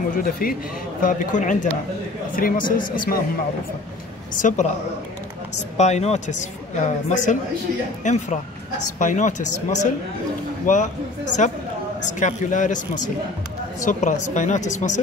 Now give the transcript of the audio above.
موجودة فيه. فبيكون عندنا 3 muscles اسمائهم معروفة: supraspinatus muscle، infraspinatus muscle، و subscapularis muscle. Supraspinatus muscle.